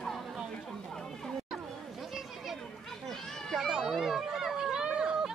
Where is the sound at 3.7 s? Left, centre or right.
Centre.